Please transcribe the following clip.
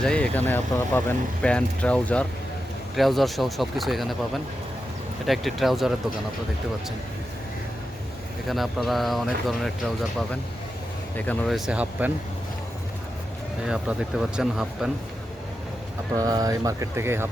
যাই, এখানে আপনারা পাবেন pant, trouser, trouser সহ সব কিছু এখানে পাবেন। এটা একটি ট্রাউজারের দোকান, আপনারা দেখতে পাচ্ছেন। এখানে আপনারা অনেক ধরনের ট্রাউজার পাবেন। এখানে রয়েছে হাফ প্যান্ট, এই আপনারা দেখতে পাচ্ছেন হাফ প্যান্ট। আপনারা এই মার্কেট থেকে হাফ।